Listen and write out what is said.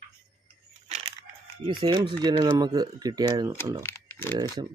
ഈ same switch തന്നെ നമുക്ക് കിട്ടിയായിരുന്നു. ഉണ്ടോ, ഏകദേശം.